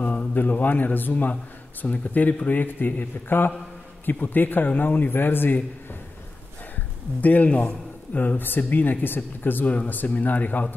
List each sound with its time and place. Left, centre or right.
0.0 s a man's voice: left
6.7 s a man's voice: left